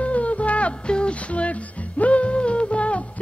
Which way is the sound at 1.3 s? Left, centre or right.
Left.